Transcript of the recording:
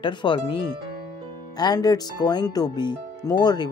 For me, and it's going to be more.